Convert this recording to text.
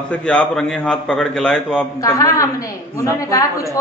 कि आप रंगे हाथ पकड़ के लाए तो आप कहा हमने, उन्होंने कहा कुछ।